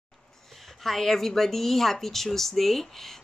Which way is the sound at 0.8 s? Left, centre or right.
Centre.